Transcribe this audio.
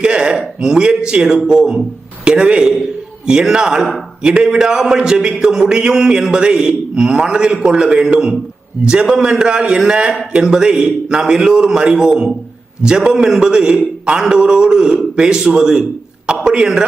முயற்சி எடுப்போம். எனவே என்னால் இடைவிடாமல் ஜெபிக்க முடியும் என்பதை மனதில் கொள்ள வேண்டும். ஜெபம் என்றால் என்ன என்பதை நாம் எல்லோரும் அறிவோம். ஜெபம் என்பது ஆண்டவரோடு பேசுவது. அப்படி என்றால்